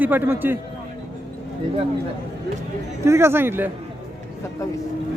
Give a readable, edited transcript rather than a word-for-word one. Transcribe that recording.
ती पाठीमागची किती काय सांगितले? 27.